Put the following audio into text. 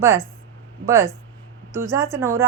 बस बस, तुझाच नवरा.